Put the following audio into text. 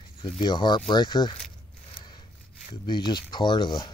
Could be a heartbreaker. Could be just part of a